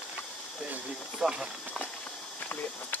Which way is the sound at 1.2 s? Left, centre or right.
Centre.